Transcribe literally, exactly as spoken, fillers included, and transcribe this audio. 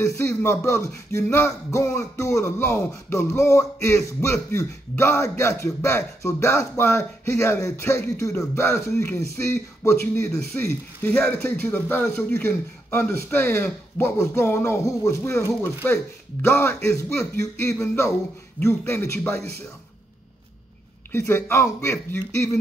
This season, my brothers, you're not going through it alone. The Lord is with you. God got your back. So that's why he had to take you to the valley so you can see what you need to see. He had to take you to the valley so you can understand what was going on, who was real, who was fake. God is with you even though you think that you're by yourself. He said, I'm with you even